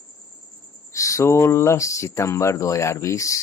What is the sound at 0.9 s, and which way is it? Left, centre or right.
Speech, left.